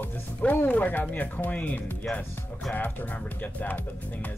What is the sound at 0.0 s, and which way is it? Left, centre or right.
Speech, left.